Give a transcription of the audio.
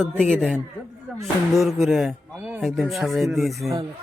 থেকে দেখেন সুন্দর করে একদম সাজিয়ে দিয়েছে।